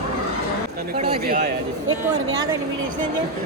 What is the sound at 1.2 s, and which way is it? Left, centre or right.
Speech, right.